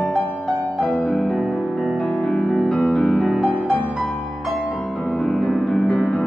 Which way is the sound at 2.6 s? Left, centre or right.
Left.